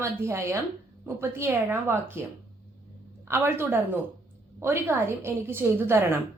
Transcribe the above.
അധ്യായം 37-ാം വാക്യം. അവൾ തുടർന്നു, ഒരു കാര്യം എനിക്ക് ചെയ്തു തരണം.